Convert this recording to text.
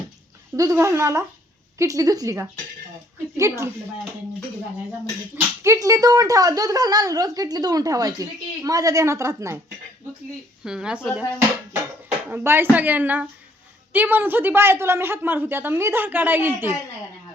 दूध घालून आला, किटली धुतली का? किटली. किटली बाया त्यांनी दूध घालायला म्हणजे. किटली धुवून ठेवा, दूध घालून आला, रोज किटली धुवून ठेवायची, माझ्या ध्यानात राहत नाही. धुतली. असू द्या. बाय सगळ्यांना. ती म्हणत होती बाय तुला मी हाक मारत होती, आता मी धार काढाय गेलती.